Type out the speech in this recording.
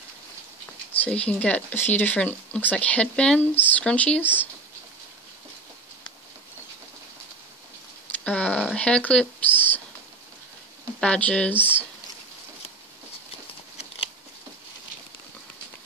So you can get a few different, looks like headbands, scrunchies, hair clips, badges.